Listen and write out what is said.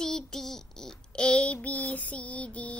C D E A B C D.